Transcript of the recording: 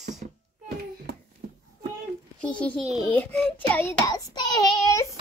Hee hee hee. Show you downstairs.